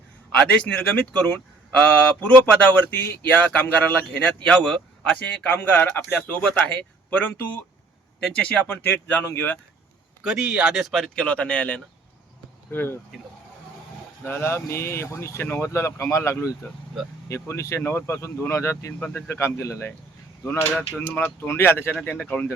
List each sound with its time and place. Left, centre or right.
0.3 s speech: centre
5.4 s speech: left
8.6 s speech: left
10.2 s speech: centre; by 13.0 s left
14.3 s speech: left
17.5 s speech: left
18.9 s speech: centre
19.3 s speech: left